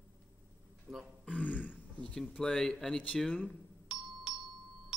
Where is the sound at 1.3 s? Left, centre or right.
Centre.